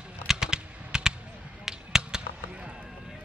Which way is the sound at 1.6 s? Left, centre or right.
Centre.